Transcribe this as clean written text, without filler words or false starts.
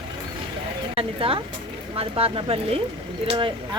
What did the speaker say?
అనిత, మాది పార్నపల్లి. 20.